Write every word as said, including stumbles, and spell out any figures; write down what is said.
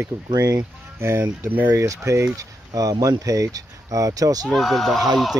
Jacob Green and Demarius Page, uh, Munn Page. Uh, tell us a little bit about how you think.